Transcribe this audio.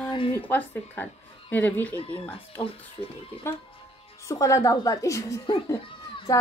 მიყვარს ეგ ქალი. მერე ვიყიდი იმას, ტორტს ვიყიდი და სულ ყველა დავპატიჟებ.